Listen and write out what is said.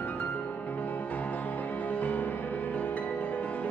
(no speech)